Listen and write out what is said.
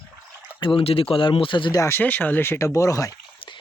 এবং যদি কলার মোচা যদি আসে তাহলে সেটা বড় হয়।